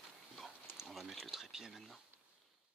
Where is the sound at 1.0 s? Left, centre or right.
Centre.